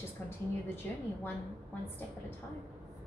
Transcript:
Just continue the journey one step at a time.